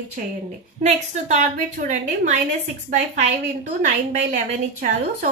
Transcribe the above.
చేయండి. Next third bit చూడండి, -6/5 into 9/11 ఇచ్చారు. సో